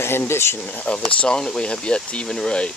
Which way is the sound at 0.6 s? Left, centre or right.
Left.